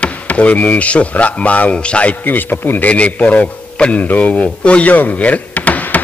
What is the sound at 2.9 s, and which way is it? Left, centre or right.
Speech, left.